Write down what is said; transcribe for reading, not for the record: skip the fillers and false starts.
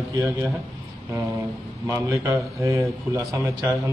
किया गया है। मामले का खुलासा मैं चाहे।